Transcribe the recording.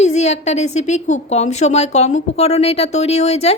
Easy একটা recipe, খুব কম সময় কম উপকরণে এটা তৈরি হয়ে যায়।